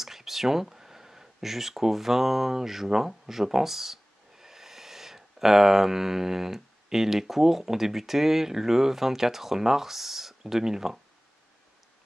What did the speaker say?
Inscription jusqu'au 20 juin, je pense. Et les cours ont débuté le 24 mars 2020.